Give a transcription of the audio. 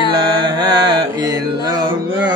Ilaha illallah.